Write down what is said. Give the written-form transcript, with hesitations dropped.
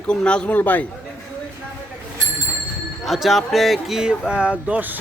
আলাইকুম নাজমুল ভাই। আচ্ছা, আপনি কি 10